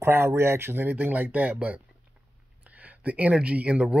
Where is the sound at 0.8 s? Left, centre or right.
Right.